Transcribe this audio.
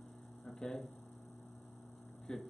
Okay? Good.